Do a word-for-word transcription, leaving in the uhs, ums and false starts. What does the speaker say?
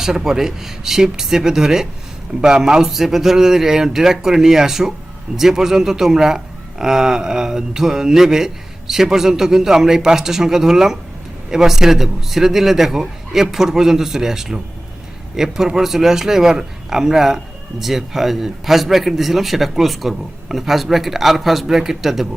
আসার পরে শিফট চেপে ধরে বা মাউস চেপে ধরে যদি ড্র্যাগ করে নিয়ে আসো, যে পর্যন্ত তোমরা নেবে সে পর্যন্ত কিন্তু আমরা এই পাঁচটা সংখ্যা ধরলাম। এবার ছেড়ে দেবো। ছেড়ে দিলে দেখো এফ ফোর পর্যন্ত চলে আসলো। এফ ফোর পরে চলে আসলো। এবার আমরা যে ফার্স্ট ব্র্যাকেট দিয়েছিলাম সেটা ক্লোজ করব, মানে ফার্স্ট ব্র্যাকেট আর ফার্স্ট ব্র্যাকেটটা দেবো।